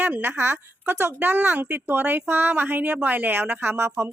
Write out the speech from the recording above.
นะคะ กระจกด้านหลังติดตัวไรฝ้ามาให้เรียบร้อยแล้วนะคะ มาพร้อม